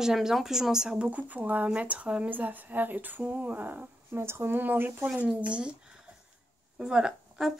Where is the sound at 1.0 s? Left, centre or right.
Right.